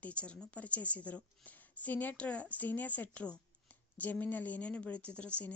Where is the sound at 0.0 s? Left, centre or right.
Centre.